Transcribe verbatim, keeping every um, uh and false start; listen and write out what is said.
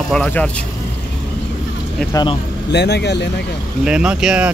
बड़ा चर्च इत्थै ना। लेना क्या, लेना क्या? लेना क्या है?